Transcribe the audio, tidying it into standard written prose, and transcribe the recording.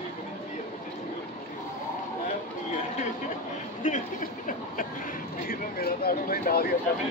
मेरा तो।